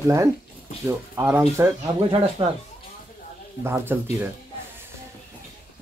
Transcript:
Line जो आराम से आपको थोड़ा धार चलती रहे।